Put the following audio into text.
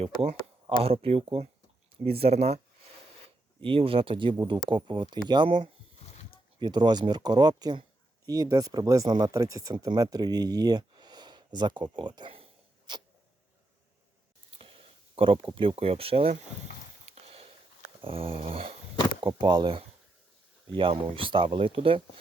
Плівку, агроплівку від зерна. І вже тоді буду вкопувати яму під розмір коробки і десь приблизно на 30 см її закопувати. Коробку плівкою обшили, копали яму і вставили туди.